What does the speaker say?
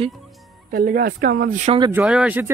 তার লেগে আজকে আমাদের সঙ্গে জয়ও এসেছে।